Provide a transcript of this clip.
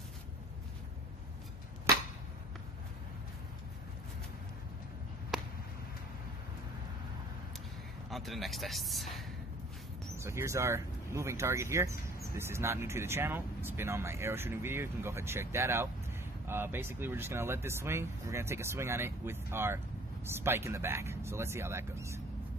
On to the next tests. So here's our moving target here. This is not new to the channel. It's been on my arrow shooting video. You can go ahead and check that out. Basically, we're just gonna let this swing. We're gonna take a swing on it with our spike in the back. So let's see how that goes.